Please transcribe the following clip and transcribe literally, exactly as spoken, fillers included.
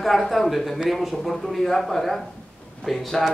Carta donde tendríamos oportunidad para pensar.